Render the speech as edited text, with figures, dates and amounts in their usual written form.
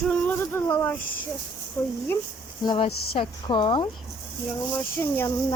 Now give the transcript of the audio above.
Şunları da lavaş koyayım. Lavaşa koy. Lavaşın yanına.